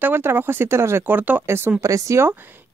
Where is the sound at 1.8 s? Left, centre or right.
Right.